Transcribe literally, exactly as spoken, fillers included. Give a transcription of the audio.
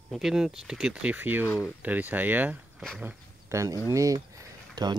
Mungkin sedikit review dari saya. Dan ini daun.